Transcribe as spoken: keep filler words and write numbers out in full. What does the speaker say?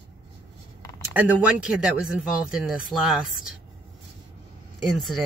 And the one kid that was involved in this last incident.